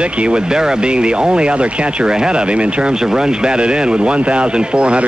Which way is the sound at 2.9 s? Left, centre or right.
Centre.